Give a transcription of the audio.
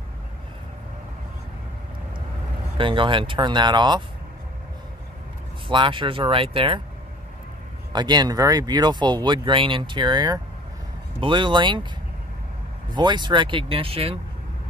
Gonna go ahead and turn that off. Flashers are right there. Again, very beautiful wood grain interior. BlueLink, voice recognition.